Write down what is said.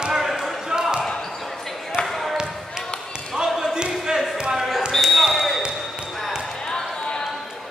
Good job. Help the defense, Pirates. Pick it up.